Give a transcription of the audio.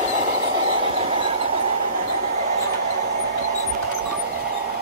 (no speech)